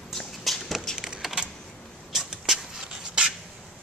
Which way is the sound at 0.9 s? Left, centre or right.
Centre.